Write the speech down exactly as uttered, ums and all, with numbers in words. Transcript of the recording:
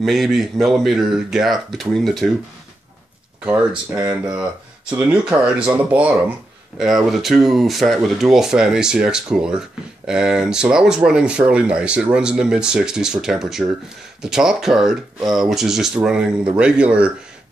maybe millimeter gap between the two cards. And uh, so the new card is on the bottom uh, with a two fan, with a dual fan A C X cooler, and so that one's running fairly nice. It runs in the mid sixties for temperature. The top card, uh, which is just running the regular